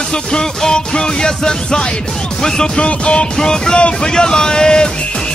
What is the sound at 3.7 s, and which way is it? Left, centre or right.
Music, left.